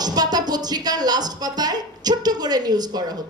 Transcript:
পাতা পত্রিকার লাস্ট পাতায় ছোট্ট করে নিউজ করা হতো।